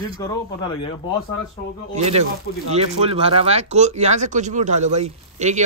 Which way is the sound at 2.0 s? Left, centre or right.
Right.